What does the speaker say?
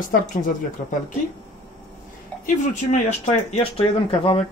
Wystarczą ze dwie kropelki. I wrzucimy jeszcze jeden kawałek.